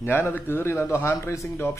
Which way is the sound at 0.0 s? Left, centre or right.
Left.